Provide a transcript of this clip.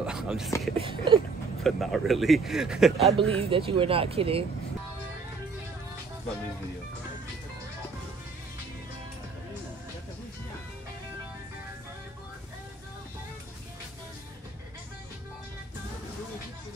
I'm just kidding. But not really. I believe that you were not kidding. My music video.